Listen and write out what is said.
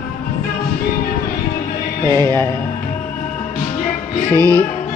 Si.